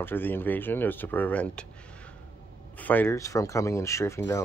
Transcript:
After the invasion, it was to prevent fighters from coming and strafing down.